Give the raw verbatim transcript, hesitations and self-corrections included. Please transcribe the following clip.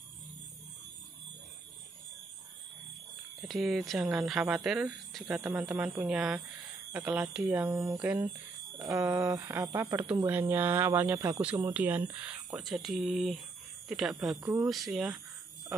Jadi jangan khawatir jika teman-teman punya keladi yang mungkin eh, apa pertumbuhannya awalnya bagus kemudian kok jadi tidak bagus ya.